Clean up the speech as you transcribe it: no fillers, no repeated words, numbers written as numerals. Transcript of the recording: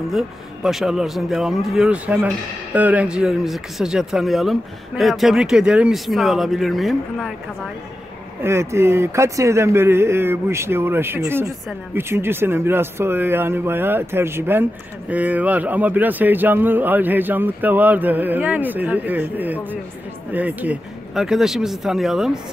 Başarılarınızın devamını diliyoruz. Hemen öğrencilerimizi kısaca tanıyalım. Merhaba. Tebrik ederim. İsmini alabilir miyim? Pınar Kalay. Evet, kaç seneden beri bu işle uğraşıyorsun? Üçüncü senem. Üçüncü senem, biraz yani bayağı tecrüben var ama biraz heyecanlık da vardı. Yani tabii ki oluyor ister istemez. Peki. Arkadaşımızı tanıyalım.